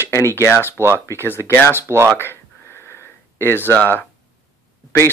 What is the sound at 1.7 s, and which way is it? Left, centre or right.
Speech, right.